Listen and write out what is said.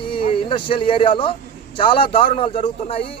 ఈ ఇండస్ట్రియల్ ఏరియాలో చాలా దారుణాలు జరుగుతున్నాయి.